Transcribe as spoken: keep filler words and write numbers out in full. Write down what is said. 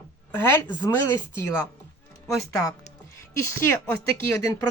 гель змили з тіла. Ось так. І ще ось такий один.